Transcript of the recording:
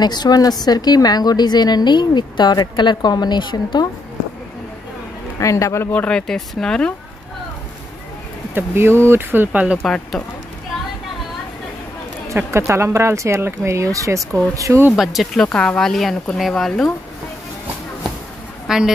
Next one వచ్చేసరికి mango design అండి, with red colour కాంబినేషన్తో and double border అయితే ఇస్తున్నారు విత్ బ్యూటిఫుల్ పళ్ళు పాటుతో. చక్క తలంబ్రాల చీరలకి మీరు యూస్ చేసుకోవచ్చు బడ్జెట్లో కావాలి అనుకునే వాళ్ళు. అండ్.